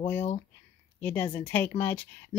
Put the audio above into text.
Oil. It doesn't take much.